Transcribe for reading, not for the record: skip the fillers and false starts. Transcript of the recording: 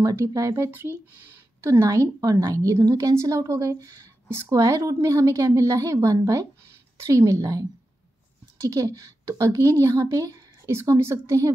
Multiply by 3, तो 9 और 9 ये दोनों कैंसिल आउट हो गए। स्क्वायर रूट में हमें क्या मिल रहा है, 1/3 मिल रहा है, ठीक है। तो अगेन यहाँ पे इसको हम लिख सकते हैं।